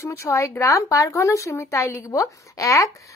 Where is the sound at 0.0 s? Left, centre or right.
Left.